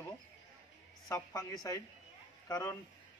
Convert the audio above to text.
সাফ ফাঙ্গিসাইড, কারণ